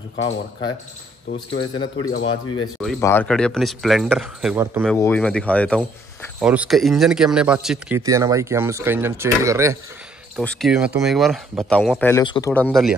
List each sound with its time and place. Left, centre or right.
1.6 s speech: centre
2.8 s speech: centre
4.9 s speech: centre
10.3 s speech: centre